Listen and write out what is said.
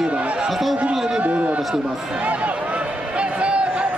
9番笹尾文也にボールを渡しています。